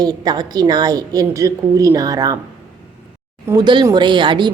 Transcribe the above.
தாக்கினாய் என்று கூறினாராம். முதல் முறை அடி.